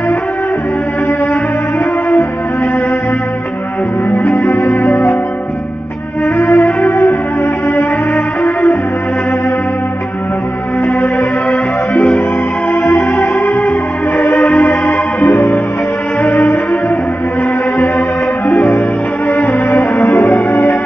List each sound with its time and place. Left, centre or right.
4.5 s music: left
6.3 s music: left
11.9 s music: left
12.8 s music: left
13.6 s music: left
14.7 s music: left
16.2 s music: left
19.4 s music: left
20.3 s music: left